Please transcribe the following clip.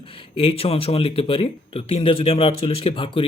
H সমান সমান লিখতে পারি, তো 3 দিয়ে যদি আমরা 48কে ভাগ করি।